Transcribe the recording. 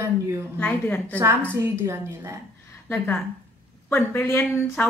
อนอยู่ หลายเดือนเติบ 3-4 เดือนนี่แหละ แล้วก็เปิ้นไปเรียนเสา